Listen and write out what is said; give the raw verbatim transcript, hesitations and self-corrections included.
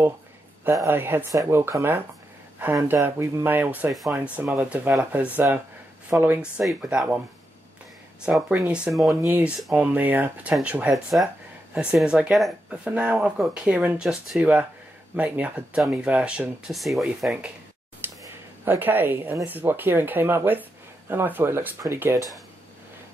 That a headset will come out, and uh, we may also find some other developers uh, following suit with that one. So I'll bring you some more news on the uh, potential headset as soon as I get it, but for now I've got Kieran just to uh, make me up a dummy version to see what you think. Okay, and this is what Kieran came up with, and I thought it looks pretty good.